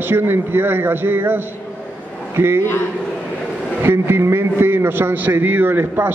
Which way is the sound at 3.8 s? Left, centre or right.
Right.